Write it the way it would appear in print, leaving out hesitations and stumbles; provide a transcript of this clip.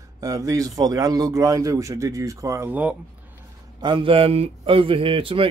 These are for the angle grinder, which I did use quite a lot. And then over here, to make